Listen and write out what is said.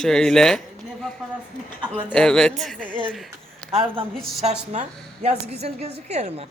Şöyle. Lefa parasını alacağım. Evet. Ardam hiç şaşma. Yazı güzel gözüküyor mu?